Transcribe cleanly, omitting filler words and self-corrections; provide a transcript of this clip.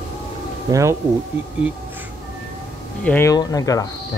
然后511，也有那个啦。